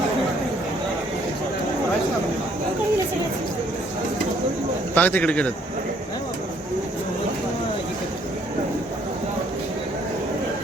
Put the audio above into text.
पाक तिकडे गेलं.